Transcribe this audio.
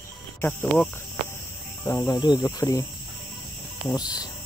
Have to walk. What I'm gonna do is look for the most.